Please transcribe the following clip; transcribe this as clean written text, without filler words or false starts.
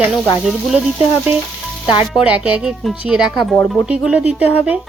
গাজরগুলো দিতে হবে, তারপর একে একে কুচিয়ে রাখা বরবটিগুলো দিতে হবে।